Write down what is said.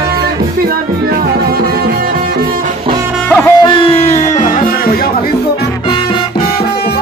Vida mía. ¡Ay! Jalisco.